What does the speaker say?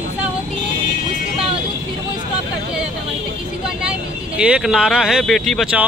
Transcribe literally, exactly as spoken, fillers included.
हिंसा होती है, उसके बावजूद फिर वो स्टॉप कर दिया जाता है वहीं पे, किसी को अन्याय मिलती नहीं। एक नारा है बेटी बचाओ।